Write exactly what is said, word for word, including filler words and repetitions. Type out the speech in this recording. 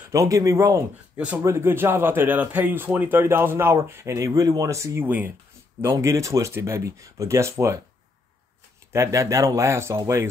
Don't get me wrong. There's some really good jobs out there that'll pay you twenty, thirty dollars an hour, and they really wanna see you win. Don't get it twisted, baby. But guess what? That, that, that don't last always.